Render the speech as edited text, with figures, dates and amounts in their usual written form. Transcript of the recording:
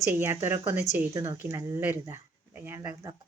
ചെയ്യാത്തവരൊക്കെ ഒന്ന് ചെയ്ത് നോക്കി, നല്ലൊരിതാണ്. ഞാൻ.